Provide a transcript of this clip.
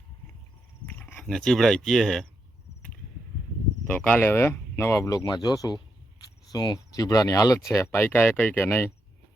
ને ચીબડાઈ પીએ છે. તો કાલે હવે નવા બ્લોગમાં જોશું શું ચીબડાની હાલત છે, પાયકાએ કઈ કે નહીં.